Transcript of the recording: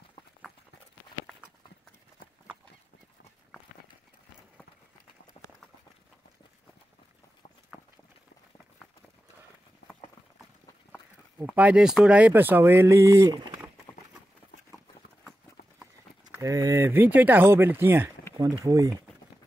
O pai desse touro aí, pessoal, ele 28 arroba ele tinha quando foi.